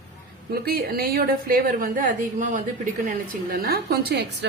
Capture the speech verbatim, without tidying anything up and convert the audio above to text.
உங்களுக்கு நெய்யோட ஃப்ளேவர் வந்து அதிகமாக வந்து பிடிக்கும்னு நினைச்சிங்கன்னா கொஞ்சம் எக்ஸ்ட்ரா.